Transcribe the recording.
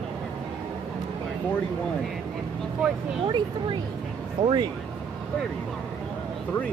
41. 14. 43. 3. 30. 3.